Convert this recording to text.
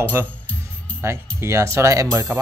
Hơn. Đấy, thì sau đây em mời các bác.